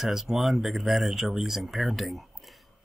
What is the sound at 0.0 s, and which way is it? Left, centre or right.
Speech, centre.